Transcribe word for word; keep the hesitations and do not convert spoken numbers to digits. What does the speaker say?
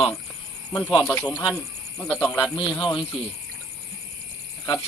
มันพร้อมผสมพันธุ์มันก็ต้องรัดมือเฮาจังซี่ นะครับ